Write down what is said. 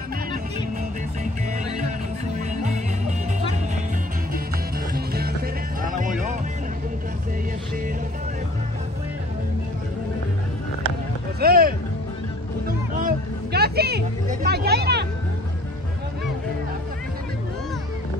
Yo sí, para allá.